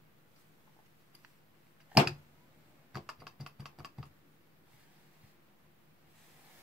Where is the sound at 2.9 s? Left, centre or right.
Centre.